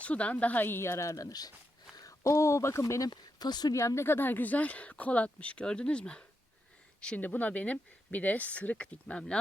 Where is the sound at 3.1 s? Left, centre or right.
Left.